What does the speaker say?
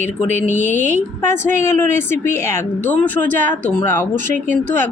করে নিয়েই বাস হয়ে গেল রেসিপি, একদম সোজা। তোমরা অবশ্যই কিন্তু।